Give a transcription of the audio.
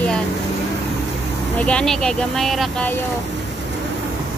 Yan. May gani kay gamay ra kayo.